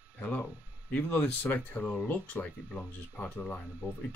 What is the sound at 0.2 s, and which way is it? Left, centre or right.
Speech, centre.